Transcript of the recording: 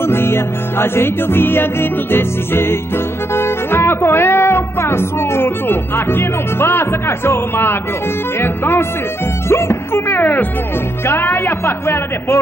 Dia, a gente ouvia grito desse jeito. Lá vou eu, pançudo. Aqui não passa, cachorro magro. Então se suco mesmo. Caia, paquela de porco.